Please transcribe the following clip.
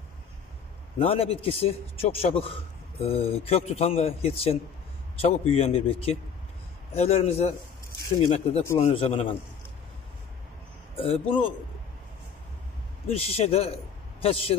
Nane bitkisi çok çabuk kök tutan ve yetişen, çabuk büyüyen bir bitki. Evlerimizde tüm yemeklerde kullanıyoruz hemen hemen. Bunu bir şişede, pet şişede.